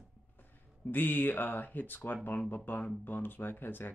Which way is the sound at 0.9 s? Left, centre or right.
Left.